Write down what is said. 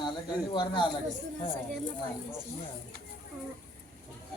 आलं की आणि वरण आला की. सगळ्यांना पाहिजे.